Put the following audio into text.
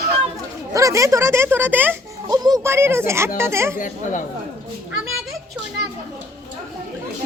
তোরা দে, তোরা দে, তোরা দে। ও মুখ বাড়িয়ে রয়েছে, একটা দে। আমি আগে ছোলা দেবো।